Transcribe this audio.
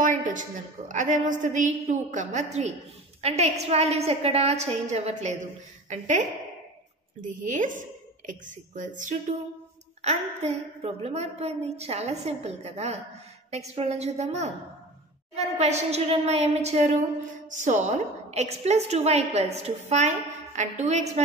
Point వచ్చిందనుకో, అదేమొస్తుంది? 2, 3. అంటే X values ఎక్కడ చేంజ్ అవ్వట్లేదు, అంటే this is x equals to 2. అంతే, ప్రాబ్లం అయిపోయింది. చాలా సింపుల్ కదా. నెక్స్ట్ ప్రాబ్లం చూద్దామా? వన్ క్వశ్చన్ చూడండి మా, ఏమిచ్చారు? Solve x plus 2y equals to 5 and 2x.